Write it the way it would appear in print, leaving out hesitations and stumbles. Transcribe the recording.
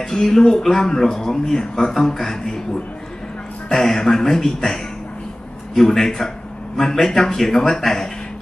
ที่ลูกร่ำร้องเนี่ยก็ต้องการไออุ่น แต่มันไม่มีแต่ อยู่ในครับมันไม่ต้องเขียนคำว่าแต่